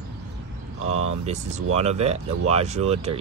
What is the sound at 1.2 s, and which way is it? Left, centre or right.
Speech, centre.